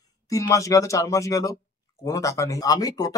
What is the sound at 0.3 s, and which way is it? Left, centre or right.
Speech, centre.